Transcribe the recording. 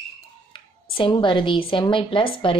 செம்பருதி, செம்மை ப்ளஸ் பருதி.